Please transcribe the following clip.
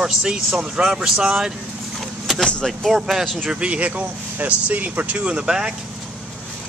Seats on the driver's side. This is a 4-passenger vehicle, has seating for two in the back.